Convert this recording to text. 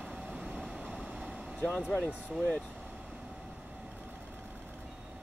John's riding switch.